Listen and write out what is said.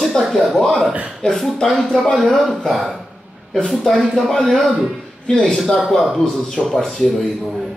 Você tá aqui agora, é full time trabalhando, cara. É full time trabalhando. Que nem você tá com a blusa do seu parceiro aí do.